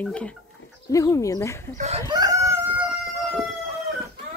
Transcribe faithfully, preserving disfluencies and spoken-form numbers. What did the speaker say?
Лігуміни.